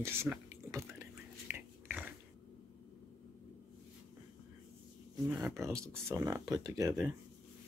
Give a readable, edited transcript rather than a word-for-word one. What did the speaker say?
Just not even put that in there. My eyebrows look so not put together.